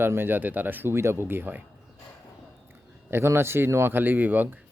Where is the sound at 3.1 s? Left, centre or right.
Right.